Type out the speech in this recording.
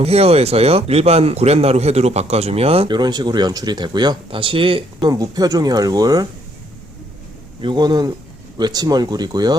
헤어에서요, 일반 구렛나루 헤드로 바꿔주면 이런 식으로 연출이 되고요. 다시 무표정의 얼굴, 요거는 외침 얼굴이고요.